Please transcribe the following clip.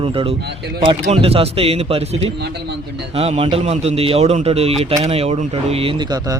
ఉంటాడు? పట్టుకుంటే చస్తే ఏంది పరిస్థితి? మంటలు మంతుంది. ఎవడు ఉంటాడు ఈ టైం? ఎవడు ఉంటాడు? ఏంది కథ?